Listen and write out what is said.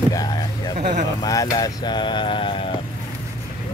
Siya po namamahala sa.